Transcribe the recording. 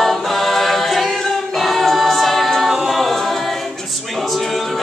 Play the music, Lord, and swing to the